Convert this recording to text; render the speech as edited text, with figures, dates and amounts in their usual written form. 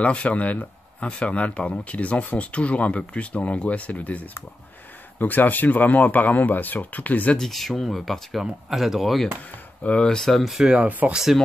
Infernale, pardon, qui les enfonce toujours un peu plus dans l'angoisse et le désespoir. Donc c'est un film vraiment apparemment sur toutes les addictions, particulièrement à la drogue. Ça me fait forcément